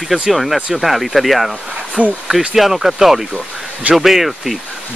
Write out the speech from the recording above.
Nazionale italiano, fu cristiano cattolico. Gioberti,